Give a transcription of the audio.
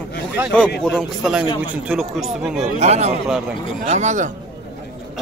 Ko'p odam qistalangligi uchun to'liq ko'rsatib bo'lmayapti. Mana orqalaridan ko'rinishi. Ramazon.